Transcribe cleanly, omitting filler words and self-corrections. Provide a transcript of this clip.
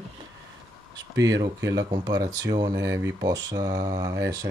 Spero che la comparazione vi possa essere.